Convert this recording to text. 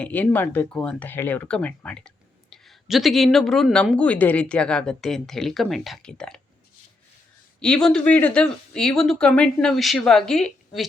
ಏನು ಮಾಡಬೇಕು ಅಂತ ಹೇಳಿ ಅವರು ಕಮೆಂಟ್ ಮಾಡಿದರು. ಜೊತೆಗೆ ಇನ್ನೊಬ್ಬರು ನಮಗೂ ಇದೇ ರೀತಿಯಾಗಿ ಆಗತ್ತೆ ಅಂತ ಹೇಳಿ ಕಮೆಂಟ್ ಹಾಕಿದ್ದಾರೆ. ಈ ಒಂದು ವಿಡಿಯೋದ ಈ ಒಂದು ಕಮೆಂಟ್ನ ವಿಷಯವಾಗಿ.